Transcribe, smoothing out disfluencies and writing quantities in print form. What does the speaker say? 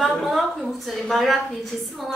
Ben Manavkuyu muhtarıyım. Bayraklı ilçesi.